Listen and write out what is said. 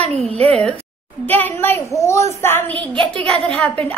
Nani lives. Then my whole family get together happened.